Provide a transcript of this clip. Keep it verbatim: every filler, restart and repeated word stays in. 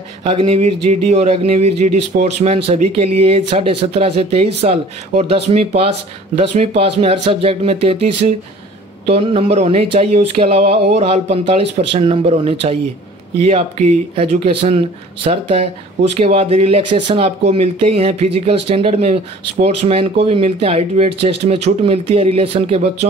Agniveer GD और Agniveer GD sportsman सभी के लिए एज साढ़े सत्रह से तेईस साल और दसवीं पास, दसवीं पास में हर सब्जेक्ट में तैंतीस तो नंबर होने ही चाहिए। उसके अलावा ओवरऑल पैंतालीस परसेंट नंबर होने चाहिए। ये आपकी एजुकेशन शर्त है। उसके बाद रिलैक्सेशन आपको मिलते ही हैं। फिजिकल स्टैंडर्ड में स्पोर्ट्समैन को भी मिलते हैं, height weight chest में छूट मिलती है रिलेशन के बच्चों।